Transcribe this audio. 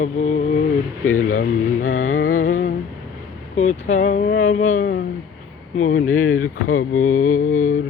খবর পেলাম না, কোথাও আমার মনের খবর।